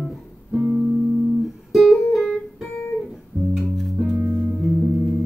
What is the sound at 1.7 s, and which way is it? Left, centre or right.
Music, centre.